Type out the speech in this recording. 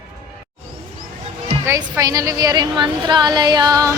Guys, finally we are in Mantralaya.